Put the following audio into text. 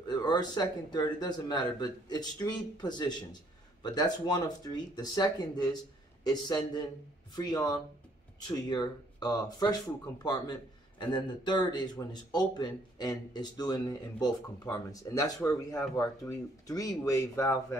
Or second, third, it doesn't matter, but it's three positions. But that's one of three. The second is sending Freon to your fresh food compartment. And then the third is when it's open and it's doing it in both compartments. And that's where we have our three-way valve.